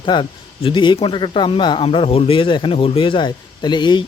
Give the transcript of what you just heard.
অর্থাৎ যদি এই কন্ট্রাক্টরটা আমরা হোল্ড হয়ে যায়, এখানে হোল্ড হয়ে যায়, তাহলে এই